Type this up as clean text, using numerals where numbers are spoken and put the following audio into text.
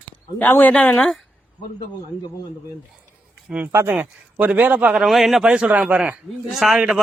அவங்க என்ன வேணும்? அவர்கிட்ட போங்க, அங்கே போங்க, அந்த பையன். ம், பார்த்துங்க, ஒரு வேலை பார்க்குறவங்க என்ன பதில் சொல்கிறாங்க பாருங்க சார்கிட்ட.